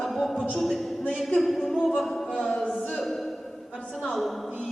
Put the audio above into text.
Або почути, на яких умовах з Арсеналом і